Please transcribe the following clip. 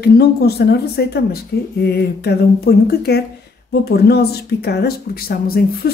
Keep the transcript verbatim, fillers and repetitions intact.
Que não consta na receita, mas que eh, cada um põe o que quer. Vou pôr nozes picadas, porque estamos em